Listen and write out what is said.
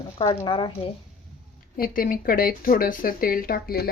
काढणार आहे. इथे मी कढईत थोडंसं तेल टाकलेलं.